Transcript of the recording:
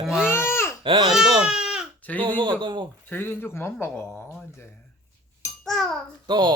그만. 예, 또 먹어, 또 먹어. 제일 이제 그만 먹어 이제. 또.